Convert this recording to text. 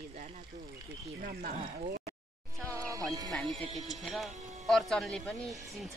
जानाको त्यो के हो छ भन्थ्यौँ हामी चाहिँ त्यतिखेर। अर्चनले पनि चिन्छ।